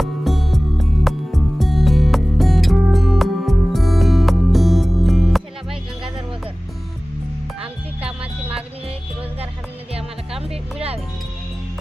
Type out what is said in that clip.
बाई गंगाधर वगर. आमची कामाची मागणी आहे की रोजगार हमीमध्ये आम्हाला काम मिळावे.